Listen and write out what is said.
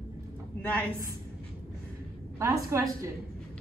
Nice. Last question.